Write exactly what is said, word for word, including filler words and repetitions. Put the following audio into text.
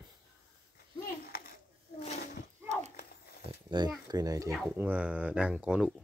Đây, cây này thì cũng đang có nụ.